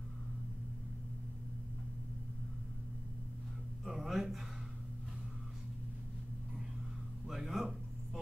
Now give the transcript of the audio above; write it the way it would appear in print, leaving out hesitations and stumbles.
All right. Leg up.